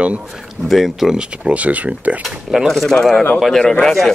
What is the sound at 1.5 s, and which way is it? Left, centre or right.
Speech, right.